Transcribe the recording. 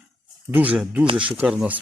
Дуже, дуже шикарна.